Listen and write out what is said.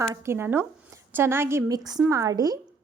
ಹಾಕಿ ನಾನು ಚೆನ್ನಾಗಿ ಮಿಕ್ಸ್ ಮಾಡಿ.